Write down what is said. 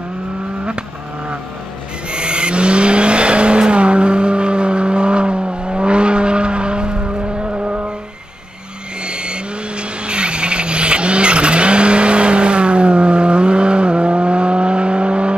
(no speech)